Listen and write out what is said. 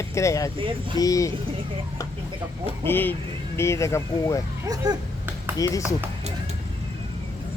ก็ได้อะดี กินแต่กับกู ดีดีแต่กับกูไงดีที่สุด